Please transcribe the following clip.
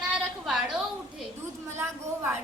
રખવાડો ઉઠે. દૂધ मला ગોવાળો.